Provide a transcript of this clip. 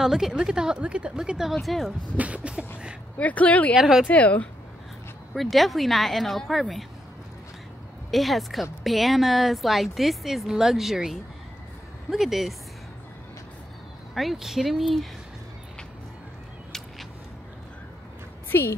Oh, look at the hotel. We're clearly at a hotel. We're definitely not in an apartment. It has cabanas. Like, this is luxury. Look at this. Are you kidding me? T.